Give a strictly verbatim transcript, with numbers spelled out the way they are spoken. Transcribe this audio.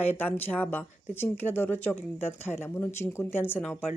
आहेत आमचे आबा, ते चिंकीला दररोज चॉकलेट देतात खायला, म्हणून चिंकून त्यांचं नाव पाडलं.